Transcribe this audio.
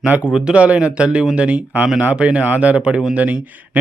నాకు వృద్ధురాలైన తల్లి ఉందని, ఆమె నాపైనే ఆధారపడి ఉందని,